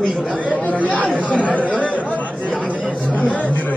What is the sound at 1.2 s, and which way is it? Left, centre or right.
Speech, left.